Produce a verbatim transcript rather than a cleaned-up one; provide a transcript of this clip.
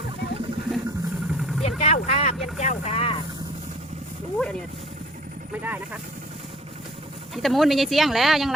เปลี่ยนเจ้าค่ะเปลี่ยนเจ้าค่ะ อุ้ยอันนี้ ไม่ได้นะคะ นี่ตะมูนไม่ใช่เสียงแล้วยัง